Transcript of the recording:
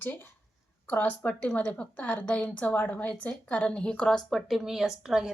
क्रॉसपट्टीमध्ये फक्त अर्धा इंच वाढवायचे, कारण ही क्रॉसपट्टी मी एक्स्ट्रा घेत.